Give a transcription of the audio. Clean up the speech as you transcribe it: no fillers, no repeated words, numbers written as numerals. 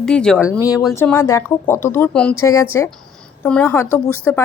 জল। মেয়ে বলছে মা দেখো কত দূর পৌঁছে গেছে, তোমরা হয়তো বুঝতে পার।